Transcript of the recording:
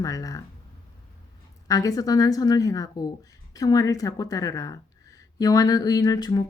말라. 악에서 떠난 선을 행하고 평화를 잡고 따르라. 여호와는 의인을 주목.